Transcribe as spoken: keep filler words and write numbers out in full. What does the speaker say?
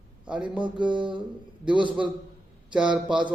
आणि मग दिवसभर चार पाच.